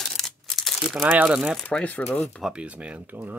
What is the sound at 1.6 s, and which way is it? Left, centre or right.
Speech, centre.